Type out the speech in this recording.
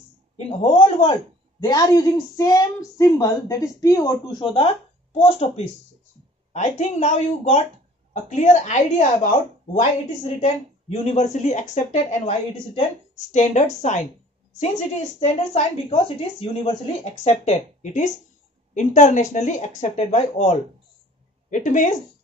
In whole world, they are using same symbol, that is PO, to show the post office. I think now you got a clear idea about why it is written universally accepted and why it is written standard sign. Since it is standard sign, because it is universally accepted, it is internationally accepted by all. It means